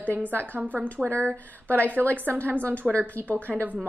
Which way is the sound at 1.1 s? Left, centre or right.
Right.